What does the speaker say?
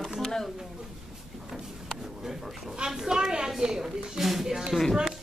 I'm sorry I yelled. It's just frustrating.